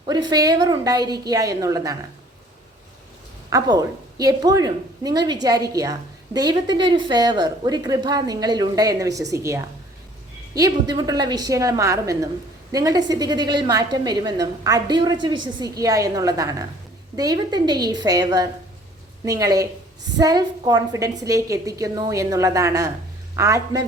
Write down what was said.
ഒരു ഫേവർ ഉണ്ടായിരിക്കുക എന്നുള്ളതാണ്. അപ്പോൾ എപ്പോഴും നിങ്ങൾ വിചാരിക്കുക, ദൈവത്തിന്റെ ഒരു ഫേവർ, ഒരു കൃപ നിങ്ങളിലുണ്ട് എന്ന് വിശ്വസിക്കുക. ഈ ബുദ്ധിമുട്ടുള്ള വിഷയങ്ങൾ മാറുമെന്നും നിങ്ങളുടെ സ്ഥിതിഗതികളിൽ മാറ്റം വരുമെന്നും അടിയുറച്ച് വിശ്വസിക്കുക എന്നുള്ളതാണ്. ദൈവത്തിന്റെ ഈ ഫേവർ നിങ്ങളെ സെൽഫ് കോൺഫിഡൻസിലേക്ക് എത്തിക്കുന്നു എന്നുള്ളതാണ്.